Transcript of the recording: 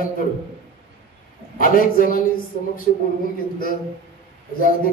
नंतर अनेक जणांनी समक्ष बोलवून घेतलं, म्हणजे अगदी.